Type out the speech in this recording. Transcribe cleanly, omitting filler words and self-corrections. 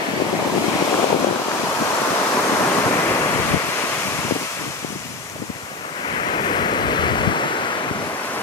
(no speech)